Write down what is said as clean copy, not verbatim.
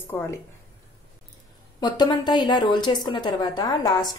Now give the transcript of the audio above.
మొత్తం అంతా ఇలా రోల్ చేసుకున్న తర్వాత లాస్ట్.